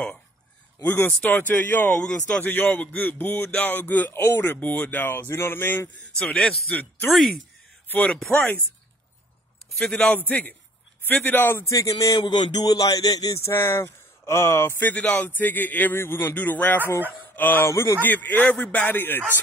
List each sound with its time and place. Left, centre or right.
0.8 s speech: left
6.1 s speech: centre
7.1 s speech: centre
7.9 s speech: left
9.8 s a man's voice: centre
10.1 s speech: left
11.4 s a man's voice: left
11.7 s speech: left
12.2 s speech: left
13.5 s speech: left
15.0 s speech: left
17.6 s a man's voice: left
18.0 s speech: left